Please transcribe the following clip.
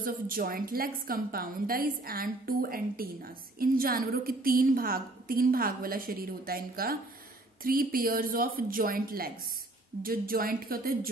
Of joint legs, compound eyes and two antennas. इन जानवरों के तीन भाग वाला शरीर होता है इनका। 3 pairs of joint legs, जो जॉइंट क्या होता है?